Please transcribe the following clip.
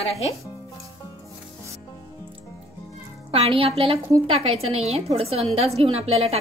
आहे. पाणी आपल्याला खूप टाकायचं नाहीये, थोडंसं अंदाज घेऊन आपल्याला.